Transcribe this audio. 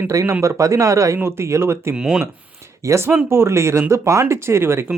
Train number 16573 யஸ்வந்த்பூரில் இருந்து பாண்டிச்சேரி வரைக்கும்.